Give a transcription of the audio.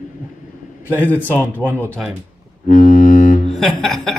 Play that sound one more time.